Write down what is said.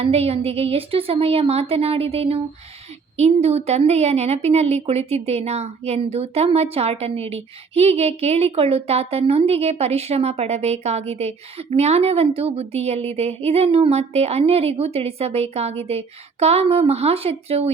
ತಂದೆಯೊಂದಿಗೆ ಎಷ್ಟು ಸಮಯ ಮಾತನಾಡಿದೆನು? ಇಂದು ತಂದೆಯ ನೆನಪಿನಲ್ಲಿ ಕುಳಿತಿದ್ದೇನಾ ಎಂದು ತಮ್ಮ ಚಾರ್ಟನ್ನಿಡಿ. ಹೀಗೆ ಕೇಳಿಕೊಳ್ಳುತ್ತಾ ತನ್ನೊಂದಿಗೆ ಪರಿಶ್ರಮ ಪಡಬೇಕಾಗಿದೆ. ಜ್ಞಾನವಂತೂ ಬುದ್ಧಿಯಲ್ಲಿದೆ. ಇದನ್ನು ಮತ್ತೆ ಅನ್ಯರಿಗೂ ತಿಳಿಸಬೇಕಾಗಿದೆ. ಕಾಮ ಮಹಾಶತ್ರುವು.